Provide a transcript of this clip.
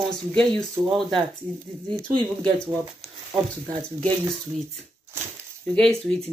Once you get used to all that, it will even get up to that. You get used to it. You get used to it.